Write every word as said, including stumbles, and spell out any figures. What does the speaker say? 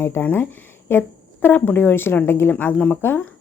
ആയിട്ടാണ്. എത്ര മുടി കൊഴിച്ചിലുണ്ടെങ്കിലും അത് നമുക്ക്.